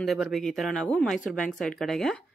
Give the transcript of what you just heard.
ಮುಂದೆ ಬರಬೇಕು ಈ ಥರ ನಾವು ಮೈಸೂರು ಬ್ಯಾಂಕ್ ಸೈಡ್ ಕಡೆಗೆ.